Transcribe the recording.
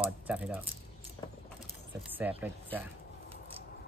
จ้ะพี่น้อง แซ่บๆ เลยจ้ะ